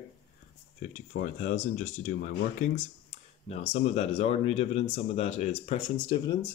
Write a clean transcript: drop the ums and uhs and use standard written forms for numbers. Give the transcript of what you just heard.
54,000 just to do my workings. Now, some of that is ordinary dividends, some of that is preference dividends.